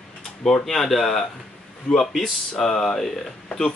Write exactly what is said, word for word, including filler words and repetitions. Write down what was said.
Boardnya ada dua piece, uh, two.